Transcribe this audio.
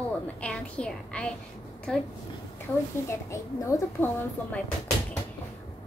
Poem, and here I told you that I know the poem from my book. Okay.